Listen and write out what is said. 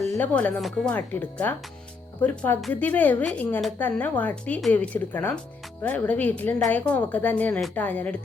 നല്ലപോലെ നമുക്ക് വാട്ടിയെടുക്കാം. അപ്പോൾ ഒരു പകുതി വേവ് ഇങ്ങനെ തന്നെ വാട്ടി വേവിച്ചെടുക്കണം. അപ്പോൾ ഇവിടെ വീട്ടിലുണ്ടായ കോവക്ക തന്നെയാണ് കേട്ടോ ഞാൻ.